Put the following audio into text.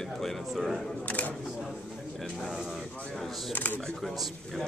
Playing in third, and I couldn't.